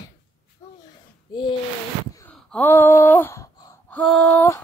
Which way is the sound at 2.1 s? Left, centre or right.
Centre.